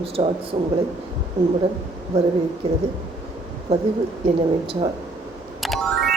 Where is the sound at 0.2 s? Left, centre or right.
Right.